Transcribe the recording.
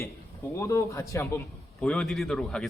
그거도 같이 한번 보여드리도록 하겠습니다.